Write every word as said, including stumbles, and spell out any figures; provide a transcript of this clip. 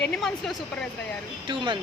ఎన్ని మంత్స్లో సూపర్వైజర్ అయ్యారు? Two months.